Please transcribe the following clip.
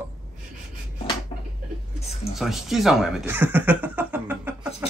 その引き算はやめて。